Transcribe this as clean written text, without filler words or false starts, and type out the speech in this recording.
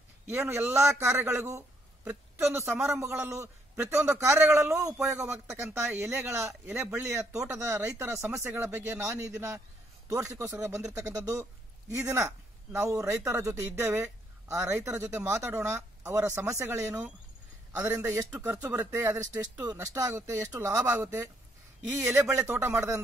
ಏನು ಎಲ್ಲ ಕಾರ್ಯಗಳಿಗೂ, ಪ್ರತಿಯೊಂದು ಸಮಾರಂಭಗಳಲ್ಲೂ, ಪ್ರತಿಯೊಂದು ಕಾರ್ಯಗಳಲ್ಲೂ ಉಪಯೋಗವಾಗ್ತಕ್ಕಂಥ ಎಲೆ ಬಳ್ಳಿಯ ತೋಟದ ರೈತರ ಸಮಸ್ಯೆಗಳ ಬಗ್ಗೆ ನಾನು ಈ ದಿನ ತೋರಿಸಲಿಕ್ಕೋಸ್ಕರ ಬಂದಿರತಕ್ಕಂಥದ್ದು. ಈ ದಿನ ನಾವು ರೈತರ ಜೊತೆ ಇದ್ದೇವೆ. ಆ ರೈತರ ಜೊತೆ ಮಾತಾಡೋಣ, ಅವರ ಸಮಸ್ಯೆಗಳೇನು, ಅದರಿಂದ ಎಷ್ಟು ಖರ್ಚು ಬರುತ್ತೆ, ಅದರಷ್ಟು ಎಷ್ಟು ನಷ್ಟ ಆಗುತ್ತೆ, ಎಷ್ಟು ಲಾಭ ಆಗುತ್ತೆ, ಈ ಎಲೆ ಬಳ್ಳಿ ತೋಟ ಮಾಡೋದ್ರಿಂದ.